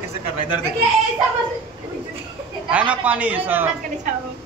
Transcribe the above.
कैसे कर रहा है इधर देखिए। है ना पानी सब।